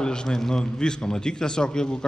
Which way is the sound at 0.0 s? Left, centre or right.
Left.